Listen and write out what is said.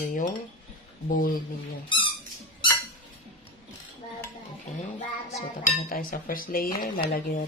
Yung bowl ninyo. Okay. So, tapos na tayo sa first layer. Lalagyan.